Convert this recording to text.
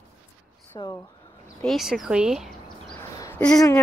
So basically, this isn't